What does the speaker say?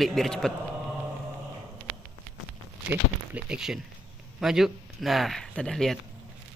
Biar cepet. Oke, play action. Maju. Nah, tadi lihat.